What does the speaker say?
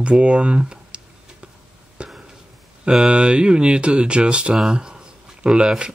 Worm. You need just left.